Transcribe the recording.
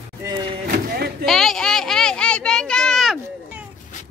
¡Ey, ey, ey, ey! ¡Vengan!